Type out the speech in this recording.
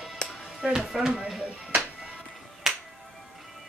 They're in the front of my head.